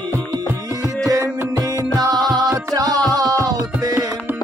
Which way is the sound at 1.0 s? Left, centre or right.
Right.